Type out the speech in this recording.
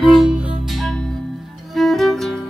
(no speech)